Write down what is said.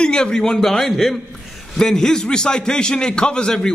Everyone behind him, then his recitation, it covers everyone.